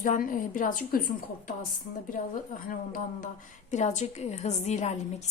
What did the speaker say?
Yüzden birazcık gözüm korktu aslında. Biraz hani ondan da birazcık hızlı ilerlemek.